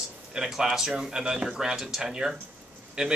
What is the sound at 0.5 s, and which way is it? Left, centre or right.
Speech, centre.